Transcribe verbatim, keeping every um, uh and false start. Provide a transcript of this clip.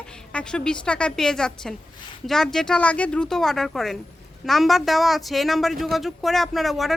একশো বিশ টাকায় পেয়ে যাচ্ছেন। যার যেটা লাগে দ্রুত অর্ডার করেন, নাম্বার দেওয়া আছে, এই নাম্বারে যোগাযোগ করে আপনারা অর্ডার।